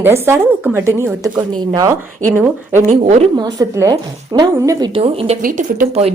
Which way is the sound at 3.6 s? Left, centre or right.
Right.